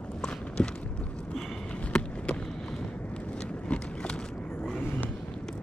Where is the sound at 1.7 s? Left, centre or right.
Left.